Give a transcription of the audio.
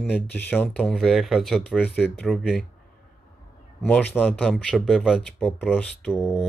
10, wyjechać o 22. Można tam przebywać po prostu.